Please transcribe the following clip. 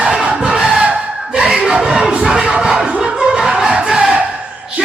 মাধ্যমে যেই নতুন স্বাধীনতার সূর্যোদয় হয়েছে।